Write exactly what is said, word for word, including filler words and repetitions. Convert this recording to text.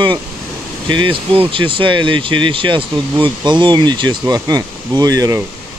Через полчаса или через час тут будет паломничество блогеров.